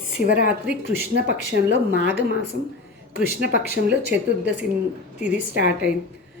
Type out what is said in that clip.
శివరాత్రి కృష్ణపక్షంలో మాఘమాసం కృష్ణపక్షంలో చతుర్దశి తిథి స్టార్ట్ అయింది.